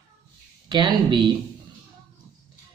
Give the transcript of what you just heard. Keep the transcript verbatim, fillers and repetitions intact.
Can be.